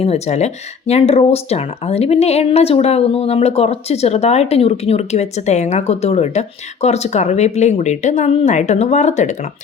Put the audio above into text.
എന്ന് വെച്ചാൽ ഞണ്ട് റോസ്റ്റാണ്. അതിന് പിന്നെ എണ്ണ ചൂടാകുന്നു. നമ്മൾ കുറച്ച് ചെറുതായിട്ട് ഞുറുക്കി ഞുറുക്കി വെച്ച തേങ്ങാക്കൊത്തുകളും ഇട്ട് കുറച്ച് കറിവേപ്പിലയും കൂടി ഇട്ട് നന്നായിട്ടൊന്ന് വറുത്തെടുക്കണം.